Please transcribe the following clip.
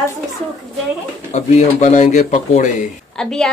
सूख गए हैं। अभी हम बनाएंगे पकोड़े। अभी।